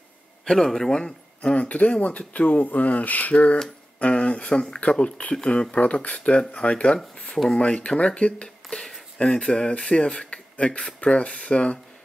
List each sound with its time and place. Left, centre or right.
0.5 s speech: centre; by 3.3 s left
3.3 s speech: centre
8.6 s speech: centre